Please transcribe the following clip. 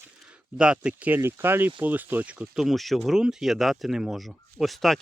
Дати келі калій по листочку, тому що в ґрунт я дати не можу. Ось так.